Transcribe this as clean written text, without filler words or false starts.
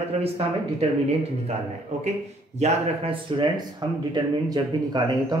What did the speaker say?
मतलब इसका हमें डिटर्मिनेंट निकालना है। ओके, याद रखना स्टूडेंट्स, हम डिटर्मिनेंट जब भी निकालेंगे तो हम